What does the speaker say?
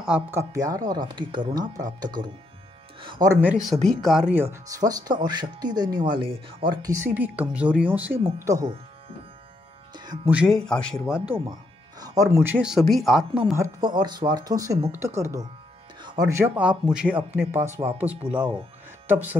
आपका प्यार और आपकी करुणा प्राप्त करूं और मेरे सभी कार्य स्वस्थ और शक्ति देने वाले और किसी भी कमजोरियों से मुक्त हो। मुझे आशीर्वाद दो माँ, और मुझे सभी आत्म महत्व और स्वार्थों से मुक्त कर दो। और जब आप मुझे अपने पास वापस बुलाओ तब।